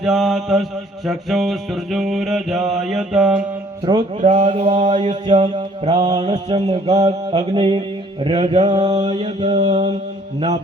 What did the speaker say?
જાતશ્ચક્ષો સૂર્યોરજાયત શ્રોત્રાદ્વાયુશ્ચ પ્રાણશ્ચ મુખાत् અગ્નિરજાયત.